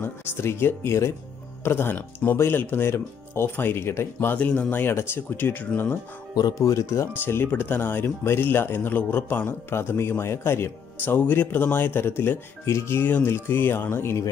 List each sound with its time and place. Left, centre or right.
0.0 s speech: left
1.6 s speech: left
4.4 s speech: left
4.7 s speech: left
6.3 s speech: left
7.2 s speech: left
13.3 s speech: left